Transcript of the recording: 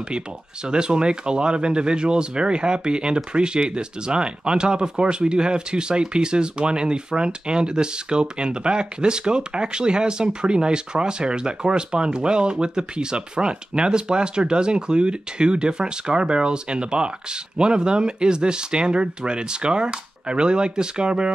People. So this will make a lot of individuals very happy and appreciate this design. On top, of course, we do have two sight pieces, one in the front and the scope in the back. This scope actually has some pretty nice crosshairs that correspond well with the piece up front. Now this blaster does include two different SCAR barrels in the box. One of them is this standard threaded SCAR. I really like this SCAR barrel.